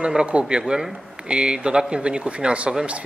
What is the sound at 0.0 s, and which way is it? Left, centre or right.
Speech, right.